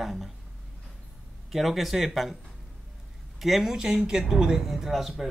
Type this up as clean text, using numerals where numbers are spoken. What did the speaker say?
Quiero que sepan que hay muchas inquietudes entre las